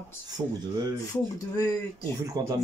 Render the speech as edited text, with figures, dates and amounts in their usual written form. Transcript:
Fogo de vidro. Fogo de vidro. Ouvi-lhe contar.